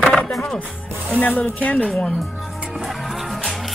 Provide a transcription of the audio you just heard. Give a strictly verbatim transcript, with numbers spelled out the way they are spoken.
Got at the house. In that little candle warmer.